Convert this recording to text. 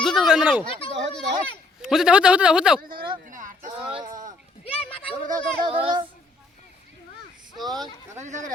জুতো দাও। হতে দাও, হতে দাও, হতে দাও।